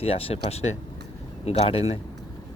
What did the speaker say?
আশেপাশে গার্ডেনে।